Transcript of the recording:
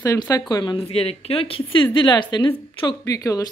Sarımsak koymanız gerekiyor ki siz dilerseniz çok büyük olursa.